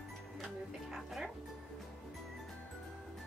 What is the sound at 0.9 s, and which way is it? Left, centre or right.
Speech, centre.